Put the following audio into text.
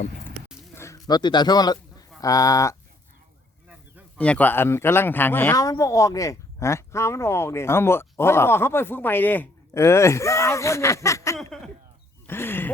เราติดตามช่วง อย่างกว่าอันกำลังทางแห หามันบ่ออกเด้ ฮะ หามันบ่ออกเด้ เอาบ่ เขาบอกเขาไปฝึกใหม่เด้ เออ อย่าอายคนเด้